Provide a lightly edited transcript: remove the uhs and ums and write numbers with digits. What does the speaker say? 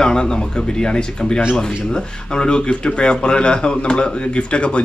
ആണ് നമുക്ക് ബിരിയാണി, ചിക്കൻ ബിരിയാണി വന്നിരിക്കുന്നത്. നമ്മളൊരു ഗിഫ്റ്റ് പേപ്പറിൽ നമ്മൾ ഗിഫ്റ്റൊക്കെ.